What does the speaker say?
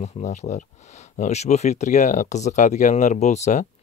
Narxlar. Ushbu filtrga qiziqadiganlar bo'lsa.